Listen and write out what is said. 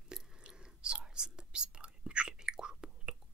Sonrasında biz böyle üçlü bir grup olduk.